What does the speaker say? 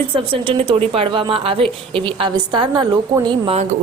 સબ સેન્ટરને તોડી પાડવામાં આવે એવી આ વિસ્તારના લોકોની માંગ.